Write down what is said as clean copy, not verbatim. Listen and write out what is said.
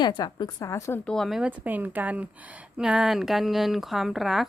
อยากจะปรึกษาส่วนตัวไม่ว่าจะเป็นการ งานการเงินความรัก